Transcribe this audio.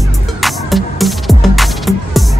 (no speech)